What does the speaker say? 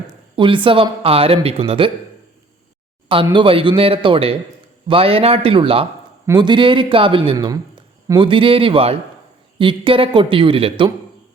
ഉത്സവം ആരംഭിക്കുന്നത്. അന്നു വൈകുന്നേരത്തോടെ വയനാട്ടിലുള്ള മുതിരേരിക്കാവിൽ നിന്നും മുതിരേരിവാൾ ഇക്കരെ കൊട്ടിയൂരിലെത്തും.